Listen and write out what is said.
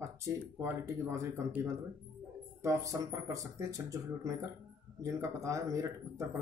अच्छी क्वालिटी की बांसुरी कम कीमत में, तो आप संपर्क कर सकते हैं छज्जू फ्लूट मेकर, जिनका पता है मेरठ, उत्तर प्रदेश।